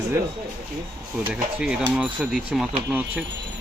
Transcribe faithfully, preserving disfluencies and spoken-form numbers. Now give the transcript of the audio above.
পুরো দেখাচ্ছি। এটা আমরা হচ্ছে দিচ্ছি মাত্র আপনার হচ্ছে।